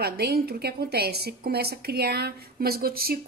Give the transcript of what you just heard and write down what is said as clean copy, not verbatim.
Lá dentro, o que acontece? Começa a criar umas gotículas.